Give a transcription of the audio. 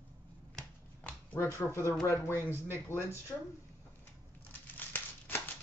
Retro for the Red Wings, Nick Lidstrom.